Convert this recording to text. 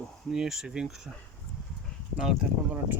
Mniejszy, większy. No ale te pomarańczowe.